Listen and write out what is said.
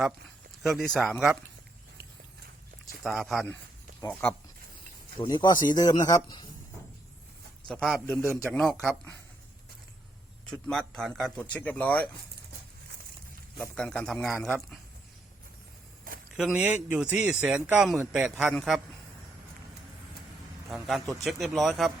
ครับ เครื่องที่3ครับสตาร์พันเหมาะกับ ตัวนี้ก็สีเดิมนะครับ สภาพเดิมๆจากนอกครับ ชุดมัดผ่านการตรวจเช็คเรียบร้อย รับประกันการทำงานครับ เครื่องนี้อยู่ที่198,000ครับ ผ่านการตรวจเช็คเรียบร้อยครับ